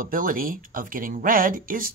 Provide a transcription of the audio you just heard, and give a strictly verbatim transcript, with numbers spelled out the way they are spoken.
Probability of getting red is